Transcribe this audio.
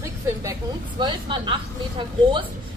Trickfilmbecken, 12 mal 8 Meter groß.